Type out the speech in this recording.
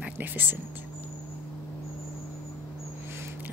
Magnificent.